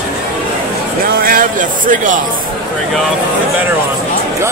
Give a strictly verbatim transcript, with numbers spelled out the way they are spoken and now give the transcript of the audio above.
Now I have the Frigoff. Frigoff is the better one.